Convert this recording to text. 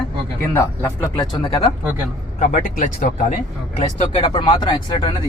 కింద లెఫ్ట్ లో క్లచ్ ఉంది కదా, కాబట్టి క్లచ్ తొక్కాలి. క్లచ్ తొక్కేటప్పుడు మాత్రం ఎక్సలేటర్ అనేది.